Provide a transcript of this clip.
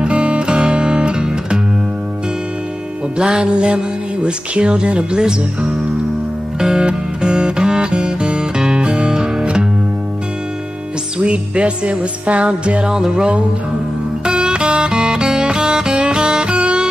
Well, Blind Lemon, he was killed in a blizzard. And sweet Bessie was found dead on the road.